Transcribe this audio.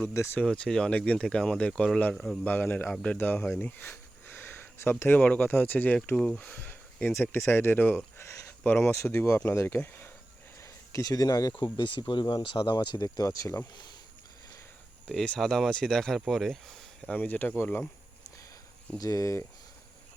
উদ্দেশ্য হচ্ছে যে অনেক দিন থেকে আমাদের করলার বাগানের আপডেট দেওয়া হয়নি। সব থেকে বড় কথা হচ্ছে যে একটু ইনসেকটিসাইডেরও পরামর্শ দিব আপনাদেরকে। কিছুদিন আগে খুব বেশি পরিমাণ সাদামাছি দেখতে পাচ্ছিলাম। তো এই সাদামাছি দেখার পরে আমি যেটা করলাম যে